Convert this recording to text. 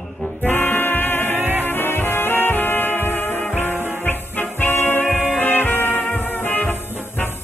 (no speech)